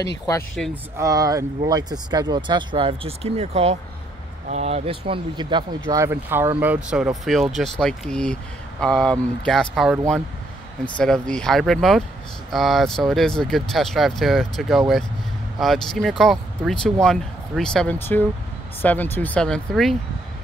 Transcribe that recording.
Any questions and would like to schedule a test drive, just give me a call. This one we could definitely drive in power mode, so it'll feel just like the gas-powered one instead of the hybrid mode. So it is a good test drive to go with. Just give me a call, 321-372-7273.